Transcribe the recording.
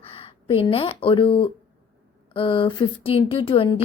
പിന്നെ ഒരു 15 to 20.